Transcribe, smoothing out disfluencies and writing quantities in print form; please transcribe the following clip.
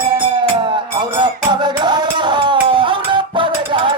ಅವರ ಪದಗಾರ, ಅವರ ಪದಗಾರ.